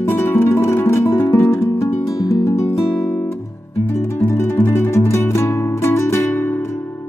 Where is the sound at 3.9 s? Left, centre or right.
Left.